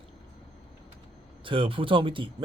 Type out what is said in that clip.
เธอผู้ท่องมิติ